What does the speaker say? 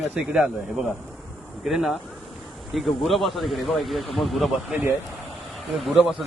असं इकडे आलोय. हे बघा, इकडे ना ही गुरं बसतात इकडे. बघा, इकडे समोर गुरं बसलेली आहे. इकडे गुरं बसतात.